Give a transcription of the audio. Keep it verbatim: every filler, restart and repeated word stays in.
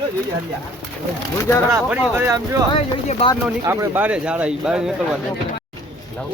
જોઈએ બહાર નો નીકળી. આપણે બારે ઝાડા, ઈ બહાર નીકળવા દે.